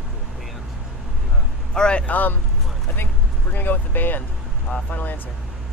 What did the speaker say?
Band. All right, I think we're going to go with the band. Final answer.